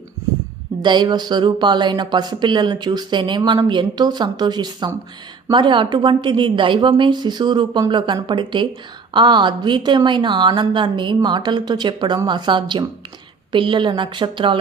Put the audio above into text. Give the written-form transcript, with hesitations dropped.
దైవ స్వరూపాలైన పసిపిల్లలను చూస్తేనే మనం ఎంతో సంతోషిస్తాం. మరి అటువంటిది దైవమే శిశువు రూపంలో కనపడితే ఆ అద్వితీయమైన ఆనందాన్ని మాటలతో చెప్పడం అసాధ్యం. పిల్లల నక్షత్రాల.